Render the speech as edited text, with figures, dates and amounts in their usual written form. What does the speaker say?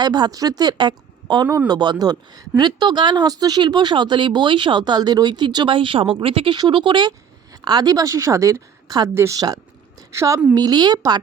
ভ্রাতৃত্বের এক অনন্য বন্ধন। নৃত্য, গান, হস্তশিল্প, সাঁওতালি বই, সাঁওতালদের ঐতিহ্যবাহী সামগ্রী থেকে শুরু করে আদিবাসী স্বাদের খাদ্যের স্বাদ, সব মিলিয়ে।